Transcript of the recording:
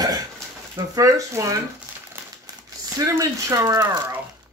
The first one, cinnamon churro.